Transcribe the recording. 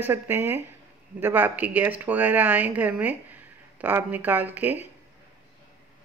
सकते हैं। जब आपके गेस्ट वगैरह आए घर में तो आप निकाल के।